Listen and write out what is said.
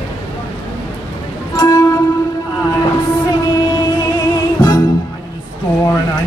I'm singing. I'm in a store and I